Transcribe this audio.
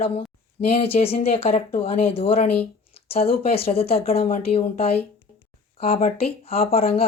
నేను చేసిందే కరెక్టు అనే ధోరణి, చదువుపై శ్రద్ధ తగ్గడం వంటివి ఉంటాయి. కాబట్టి ఆ పరంగా.